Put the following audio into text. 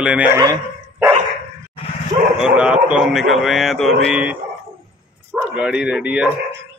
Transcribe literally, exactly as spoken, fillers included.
लेने आए हैं और रात को हम निकल रहे हैं, तो अभी गाड़ी रेडी है।